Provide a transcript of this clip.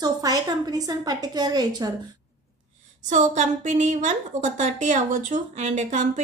So 5 companies అని పర్టికులర్గా ఇచ్చారు. సో కంపెనీ 1 ఒక 30 అవ్వచ్చు అండ్ కంపెనీ